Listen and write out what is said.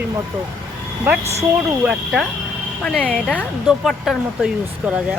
মতো, বাট সরু একটা, মানে এটা দোপাট্টার মতো ইউজ করা যায়।